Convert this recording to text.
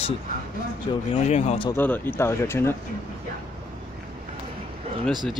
就屏东县好潮州的一大小圈的，准备时间。